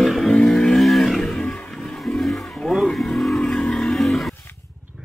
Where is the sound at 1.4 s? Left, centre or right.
Left.